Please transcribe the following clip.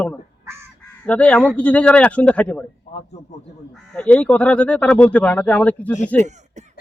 না, যাতে এমন কিছু নেই যারা একসঙ্গে খাইতে পারে। এই কথাটা যাতে তারা বলতে পারে না যে আমাদের কিছু দিছে।